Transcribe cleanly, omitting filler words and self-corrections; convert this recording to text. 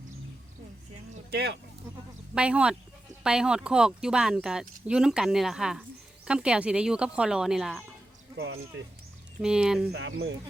แก้ว ไปหอดคอกอยู่บ้านก็อยู่น้ำกันนี่แหละค่ะคำแก้วสิได้อยู่กับคอรอนี่ล่ะ ก่อนสิ แมน 3 มือ